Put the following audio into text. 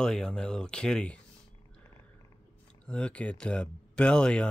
Belly on that little kitty. Look at the belly on.